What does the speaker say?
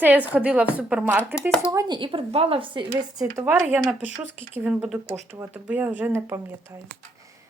Це я сходила в супермаркети сьогодні і придбала весь цей товар. Я напишу, скільки він буде коштувати, бо я вже не пам'ятаю.